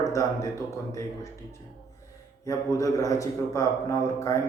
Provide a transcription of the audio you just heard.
दान देतो कोणत्याही गोष्टीची. या बुधग्रहाची कृपा आपणावर कायम.